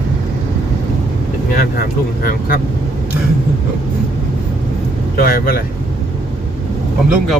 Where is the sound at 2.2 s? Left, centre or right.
Left.